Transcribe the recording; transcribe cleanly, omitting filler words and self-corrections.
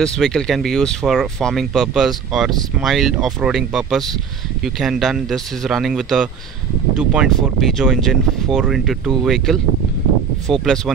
This vehicle can be used for farming purpose or mild off-roading purpose. You can done. This is running with a 2.4 Peugeot engine, 4x2 vehicle, 4+1.